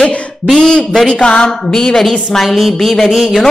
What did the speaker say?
Be very calm, be very smiley, be very,